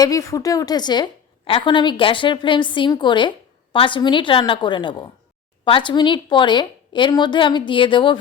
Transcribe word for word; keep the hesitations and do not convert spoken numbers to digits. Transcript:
Gravy ফুটে উঠেছে। এখন আমি গ্যাসের ফ্লেম সিম করে পাঁচ মিনিট রান্না করে নেব। পাঁচ মিনিট পরে এর মধ্যে আমি দিয়ে দেবো।